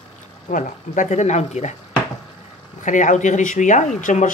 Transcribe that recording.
Voilà، من بعد هذا نعاود نديره، نخليه يعاود يغلي شوية، يتجمر.